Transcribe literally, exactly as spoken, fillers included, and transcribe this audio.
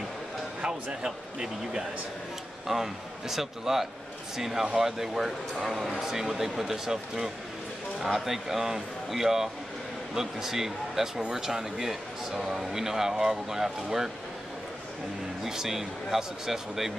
How has that helped maybe you guys? Um, it's helped a lot, seeing how hard they work, um, seeing what they put themselves through. I think um, we all look and see that's where we're trying to get. So uh, we know how hard we're gonna have to work. Um, we've seen how successful they've been.